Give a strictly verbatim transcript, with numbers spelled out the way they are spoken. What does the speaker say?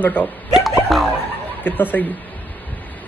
The top. कितना सही है।